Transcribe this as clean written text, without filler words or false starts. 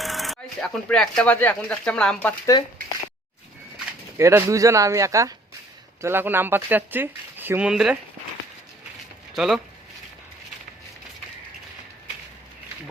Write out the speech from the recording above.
এখন প্রায় 1টা বাজে, এখন যাচ্ছি আমরা আম পাড়তে। এটা দুজন, আমি একা। চলো এখন আম পাড়তে যাচ্ছি শিব মন্দিরে, চলো।